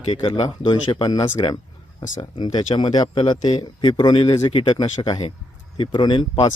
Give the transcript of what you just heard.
एकरला 250 gram असं. आणि त्याच्यामध्ये आपल्याला ते फिप्रोनिल हे जे कीटकनाशक आहे, फिप्रोनिल 5.